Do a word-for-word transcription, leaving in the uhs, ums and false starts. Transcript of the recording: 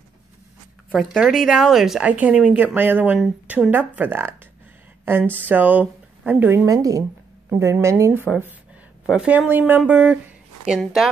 For thirty dollars, I can't even get my other one tuned up for that. And so I'm doing mending. I'm doing mending for, for a family member in that.